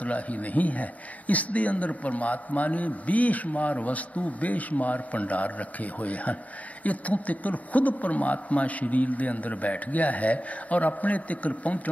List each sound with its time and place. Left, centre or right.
0.0 s a man's voice: left